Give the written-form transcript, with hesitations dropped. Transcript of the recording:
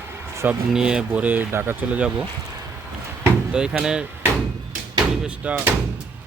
সব নিয়ে ভরে ঢাকা চলে যাব। তো এখানে পরিবেশটা।